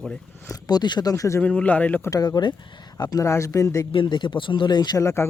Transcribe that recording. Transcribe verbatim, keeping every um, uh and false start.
করে। প্রতি শতাংশ জমির মূল্য আড়াই লক্ষ টাকা করে। আপনারা আসবেন, দেখবেন, দেখে পছন্দ হলে ইনশাল্লাহ কাগজ।